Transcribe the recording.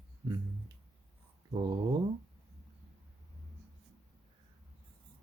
또.